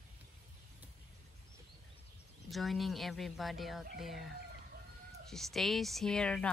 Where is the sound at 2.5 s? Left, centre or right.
Centre.